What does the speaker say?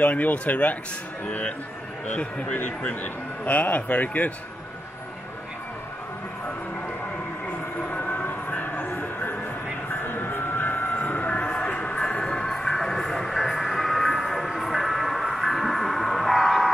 Behind the auto racks. Yeah, they're 3D printed. Ah, very good.